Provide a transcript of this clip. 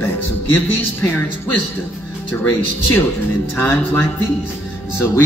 So give these parents wisdom to raise children in times like these. So we